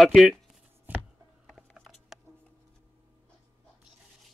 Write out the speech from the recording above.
Bucket.